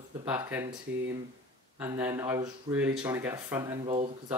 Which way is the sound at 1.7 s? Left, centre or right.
Centre.